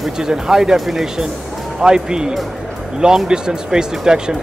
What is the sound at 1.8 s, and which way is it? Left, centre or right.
Speech, centre.